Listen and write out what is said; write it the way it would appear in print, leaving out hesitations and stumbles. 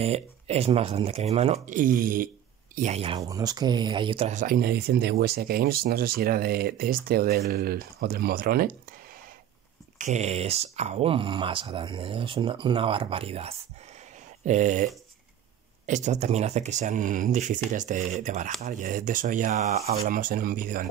Es más grande que mi mano y hay algunos que hay otras, hay una edición de US Games, no sé si era de este o del Modrone, que es aún más grande, ¿no? Es una barbaridad. Esto también hace que sean difíciles de barajar, y de eso ya hablamos en un vídeo.